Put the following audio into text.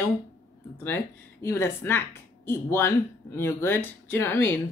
I don't know, even a snack, eat one and you're good. Do you know what I mean?